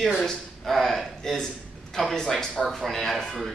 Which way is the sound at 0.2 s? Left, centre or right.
Centre.